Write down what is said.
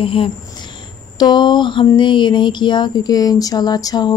हैं। तो हमने ये नहीं किया क्योंकि इंशाअल्लाह अच्छा हो।